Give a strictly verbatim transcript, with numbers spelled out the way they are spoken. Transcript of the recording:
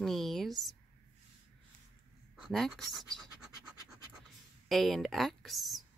Sneeze. Next, A and X.